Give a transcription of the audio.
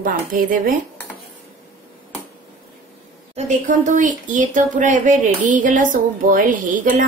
ବାମ୍ଫେଇ ଦେବେ। ତ ଦେଖନ୍ତୁ, ଇଏ ତ ପୁରା ଏବେ ରେଡି ହେଇଗଲା, ସବୁ ବଏଲ ହେଇଗଲା।